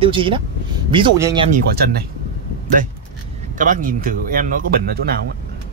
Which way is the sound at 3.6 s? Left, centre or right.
Right.